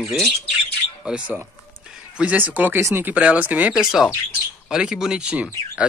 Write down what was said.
Ver? Olha só. Coloquei esse nick pra elas também, pessoal. Olha que bonitinho.